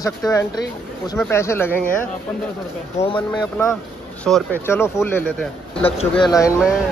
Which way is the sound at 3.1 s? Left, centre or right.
Centre.